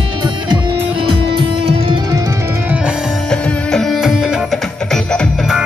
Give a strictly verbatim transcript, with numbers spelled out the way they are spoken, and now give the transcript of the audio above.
(no speech)